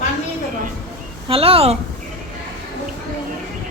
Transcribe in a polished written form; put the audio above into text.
Hello.